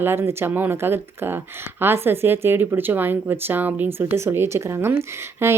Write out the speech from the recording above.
நல்லா இருந்துச்சு அம்மா, உனக்காக ஆசை ஆசையாக தேடி பிடிச்சி வாங்கி வச்சான் அப்படின்னு சொல்லிட்டு சொல்லிட்டு இருக்கிறாங்க.